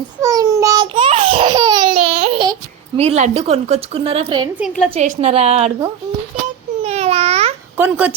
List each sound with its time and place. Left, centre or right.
0.2 s babbling: centre
3.0 s a woman's voice: right
4.5 s a woman's voice: centre
4.9 s a woman's voice: right
6.8 s babbling: right
7.8 s a woman's voice: centre